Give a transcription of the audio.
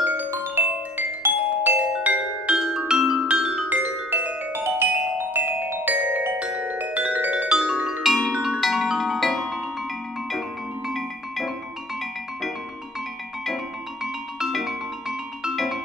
(no speech)